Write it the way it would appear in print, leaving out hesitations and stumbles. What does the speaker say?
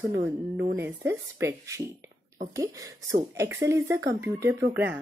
Known as the spreadsheet. Okay, so Excel is a computer program.